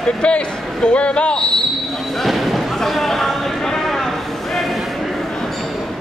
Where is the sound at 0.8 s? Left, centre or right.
Left.